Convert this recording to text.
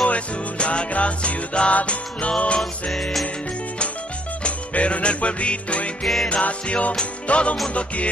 Es una gran ciudad, lo sé. Pero en el pueblito en que nació, todo mundo quiere.